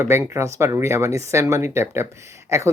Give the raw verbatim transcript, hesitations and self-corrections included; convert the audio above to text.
Bank transfer, Ria money, send money, tap tap. এখন।